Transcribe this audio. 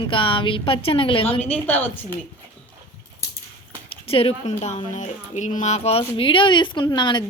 ఇంకా వీళ్ళు పచ్చనగలు వినీత వచ్చింది. చెరుక్కుంటా ఉన్నారు. వీళ్ళు మా కోసం వీడియో తీసుకుంటున్నామని.